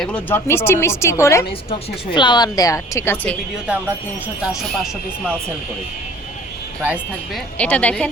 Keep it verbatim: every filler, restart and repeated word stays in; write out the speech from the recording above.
এগুলো মিষ্টি মিষ্টি করে স্টক শেষ হয়ে ফ্লাওয়ার দেয়া, ঠিক আছে। ভিডিওতে আমরা তিনশো, চারশো, পাঁচশো পিস মাল সেল করি। প্রাইস থাকবে এটা দেখেন।